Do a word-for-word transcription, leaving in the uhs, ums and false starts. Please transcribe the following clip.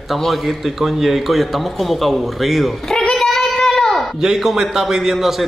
Estamos aquí, estoy con Jacob y estamos como que aburridos. ¡Recótame el pelo! Jacob me está pidiendo hace